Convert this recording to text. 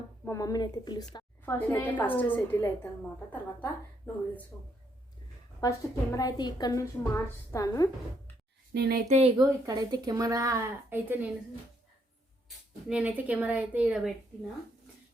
మా మమ్మీని అయితే పిలుస్తా. ఫస్ట్ నేనైతే ఫస్ట్ సెటిల్ అవుతాను అనమాట, తర్వాత నువ్వు పిలుచు. ఫస్ట్ కెమెరా అయితే ఇక్కడ నుంచి మార్చుతాను. నేనైతే ఇగో ఇక్కడైతే కెమెరా అయితే నేనైతే కెమెరా అయితే ఇక్కడ పెట్టిన.